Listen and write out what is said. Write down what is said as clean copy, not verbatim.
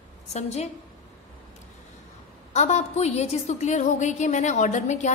समझे? अब आपको ये चीज तो क्लियर हो गई कि मैंने ऑर्डर में क्या